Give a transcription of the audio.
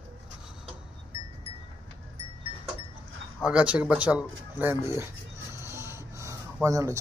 اڳاں چھک بچہ لیندی ہے۔ ونڄݨ۔